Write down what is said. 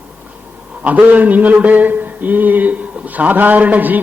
അത് നിങ്ങളുടെ ഈ സാധാരണ